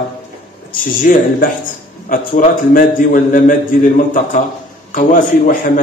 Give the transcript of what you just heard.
تشجيع البحث، التراث المادي واللامادي للمنطقة، قوافل وحملات.